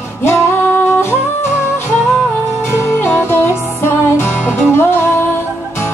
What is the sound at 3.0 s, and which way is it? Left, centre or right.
Music, left.